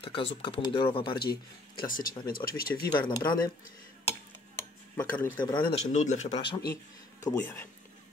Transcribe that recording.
Taka zupka pomidorowa, bardziej klasyczna, więc oczywiście wiwar nabrany, makaronik nabrany, nasze nudle, przepraszam, i próbujemy.